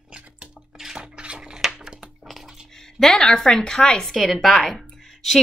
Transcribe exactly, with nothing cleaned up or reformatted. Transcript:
Then our friend Kai skated by. She